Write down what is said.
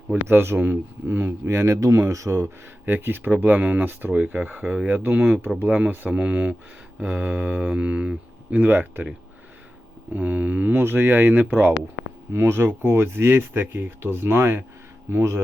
Вольтажом. Ну, я не думаю, що якісь проблеми в настройках. Я думаю, проблеми в самому інверторі. Може, я і не прав. Може, в когось є такий, хто знає, може.